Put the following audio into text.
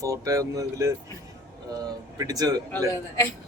ഫോർട്ടെ ഒന്ന് ഇതില് പിടിച്ചത് അല്ലേ? അതെ.